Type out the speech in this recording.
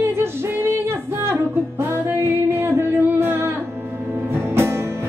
Держи меня за руку, падай медленно.